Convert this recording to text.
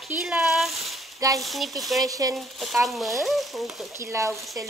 Kila. Guys, ni preparation pertama untuk Kila.